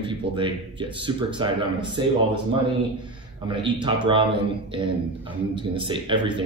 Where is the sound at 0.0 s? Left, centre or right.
Centre.